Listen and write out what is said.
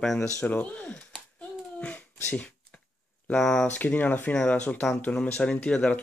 Prenderselo. Sì. La schedina alla fine aveva soltanto il nome Silent Hill ed era